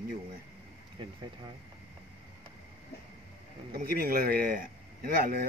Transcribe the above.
อยู่ไง เห็นไฟท้าย ก็เมื่อกี้มันยังเลยเลยอะเห็นป่ะเลย